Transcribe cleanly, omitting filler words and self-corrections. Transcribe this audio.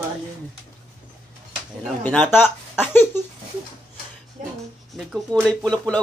Ayan ang binata. Ay! Nagkukulay pula-pula.